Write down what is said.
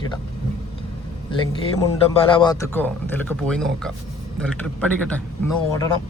ഇടാം. അല്ലെങ്കിൽ മുണ്ടമ്പാല ഭാഗത്തേക്കോ എന്തെങ്കിലുമൊക്കെ പോയി നോക്കാം. എന്തായാലും ട്രിപ്പ് അടിക്കട്ടെ, ഇന്ന് ഓടണം.